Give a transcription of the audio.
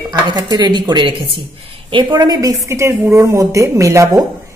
আগে থাকতে রেডি করে রেখেছি। এরপর আমি বিস্কিটের গুঁড়োর মধ্যে মেলাবো।